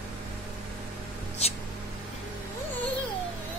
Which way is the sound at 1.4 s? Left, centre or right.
Left.